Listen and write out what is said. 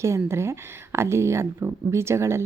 ಅಂದರೆ ಅಲ್ಲಿ ಅದು ಬೀಜಗಳೆಲ್ಲ.